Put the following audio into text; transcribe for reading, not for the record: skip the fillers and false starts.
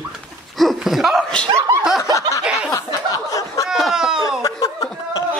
Oh, shit! Yes! No!